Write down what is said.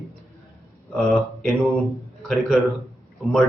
એનું ખરેખર મર્ડર.